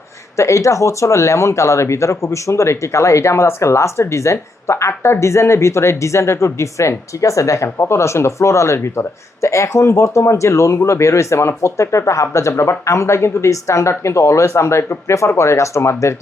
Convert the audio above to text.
তো এইটা হচ্ছে হলো লেমন কালারের ভিতরে, খুবই সুন্দর একটি কালার। এটা আমাদের আজকে লাস্টের ডিজাইন। তো আটটা ডিজাইনের ভিতরে ডিজাইনটা একটু ডিফারেন্ট, ঠিক আছে? দেখেন কতটা সুন্দর ফ্লোরালের ভিতরে। তো এখন বর্তমান যে লোনগুলো বের হয়েছে, মানে প্রত্যেকটা একটু হাবড়া জাবড়া, বাট আমরা কিন্তু স্ট্যান্ডার্ড কিন্তু অলওয়েজ আমরা একটু প্রেফার করে কাস্টমারদের।